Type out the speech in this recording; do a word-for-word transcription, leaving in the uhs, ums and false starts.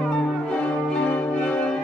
(no speech)